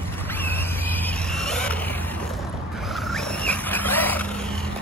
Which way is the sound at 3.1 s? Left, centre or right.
Centre.